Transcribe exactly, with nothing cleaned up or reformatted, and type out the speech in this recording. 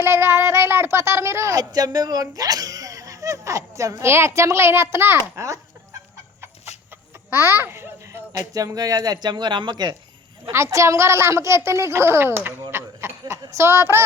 రైలు ఆడిపోతారు మీరు. అచ్చమ్మే వంక అచ్చమ్మ. ఏ అచ్చమ్మకి లైన్ ఎత్తనా? ఆ? అచ్చమ్మ గారు కాదు, అచ్చమ్మ గారు అమ్మకే. అచ్చమ్మ గారు వాళ్ళ అమ్మకి ఎత్తే నీకు సూపర్.